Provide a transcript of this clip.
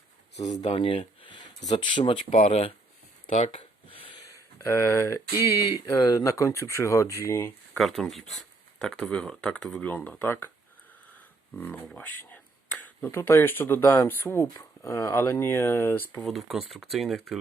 Za zadanie zatrzymać parę, tak? I na końcu przychodzi karton gips. Tak to wygląda, tak? No właśnie. No tutaj jeszcze dodałem słup, ale nie z powodów konstrukcyjnych, tylko